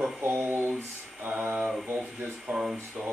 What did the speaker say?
Poles, voltages, currents, the